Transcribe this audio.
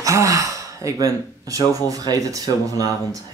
Ik ben zoveel vergeten te filmen vanavond.